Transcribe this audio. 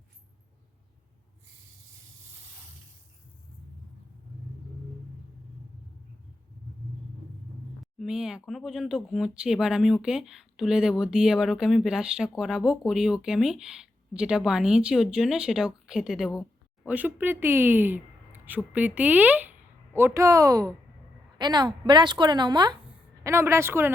মেয়ে এখনও পর্যন্ত ঘুমোচ্ছে, এবার আমি ওকে তুলে দেবো, দিয়ে আবার ওকে আমি ব্রাশটা করাবো, করিয়ে ওকে আমি যেটা বানিয়েছি ওর জন্যে সেটা ওকে খেতে দেবো। ও সুপ্রীতি, সুপ্রীতি ওঠো, এ নাও ব্রাশ করে নাও মা, এ নাও ব্রাশ করে নাও।